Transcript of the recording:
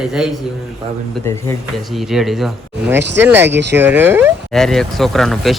જાય છે હું ભાભીને બધા સેટ ગયા છે, રેડી જો. મસ્ત લાગે છે. ત્યારે એક છોકરાનો.